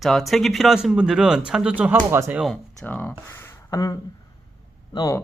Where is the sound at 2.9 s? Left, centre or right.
Left.